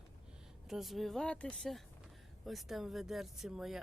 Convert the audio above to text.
Розвиватися. Ось там в ведерці моя.